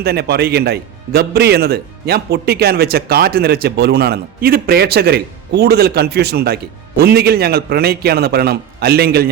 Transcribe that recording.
തന്നെ പറയുകയുണ്ടായി, ഗബ്രി എന്നത് ഞാൻ പൊട്ടിക്കാൻ വെച്ച കാറ്റ് നിറച്ച ബലൂണാണെന്ന്. ഇത് പ്രേക്ഷകരിൽ കൂടുതൽ കൺഫ്യൂഷൻ ഉണ്ടാക്കി. ഒന്നുകിൽ ഞങ്ങൾ പ്രണയിക്കുകയാണെന്ന് പറയണം, അല്ലെങ്കിൽ.